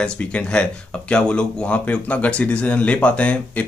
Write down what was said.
Weekend है। अब क्या वो लोग वहां पे उतना गट्सी डिसीजन ले पाते हैं?